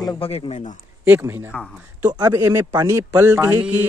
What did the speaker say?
लगभग एक महीना। एक महीना। हाँ। तो अब एमे पानी पल गए कि?